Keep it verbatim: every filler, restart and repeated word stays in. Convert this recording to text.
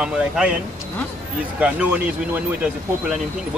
Um, like iron, hmm? Is because nowadays we know, know it as a purple and thing.